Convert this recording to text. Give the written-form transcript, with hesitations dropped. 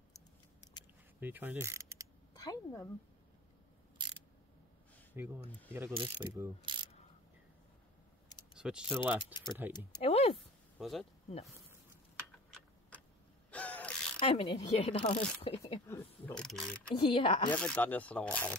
What are you trying to do? Tighten them. Where are you going? You got to go this way, boo. Switch to the left for tightening. It was. Was it? No. I'm an idiot, honestly. No, boo. Yeah. You haven't done this in a while.